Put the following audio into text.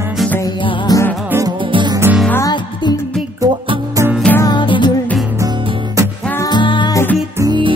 Sayaw. At dinig ko ang mga violin kahit di.